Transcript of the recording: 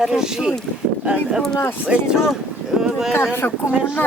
Гаражі. Не була стіна, так, що комунальна.